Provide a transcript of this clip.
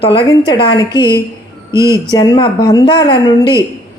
తొలగించడానికి, ఈ జన్మ బంధాల నుండి.